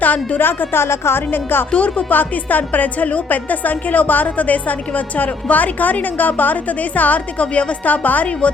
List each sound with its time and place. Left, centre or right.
0.0 s speech: left
1.7 s speech: left
2.0 s a woman's voice: left